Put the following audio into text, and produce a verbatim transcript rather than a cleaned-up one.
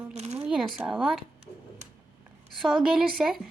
Yine sağ var. Sol gelirse.